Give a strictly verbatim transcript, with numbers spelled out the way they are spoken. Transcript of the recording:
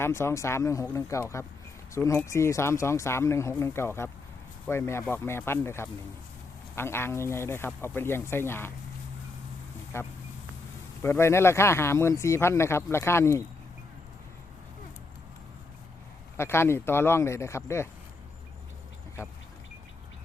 ามสองสามหนึ่งหกหนึ่งเก้าครับศูนย์หกสี่สามสองสามหนึ่งหกหนึ่งเก้าครับ ไว้แม่บอกแม่พันธุ์เลยครับนี่ อ่างๆใหญ่ๆเลยครับเอาไปเลี้ยงไส้หยา นี่ครับ เปิดไว้ในราคาหาหมื่นสี่พันนะครับ ราคานี้ ราคานี้ต่อรองเลยนะครับ เด้อ นะครับ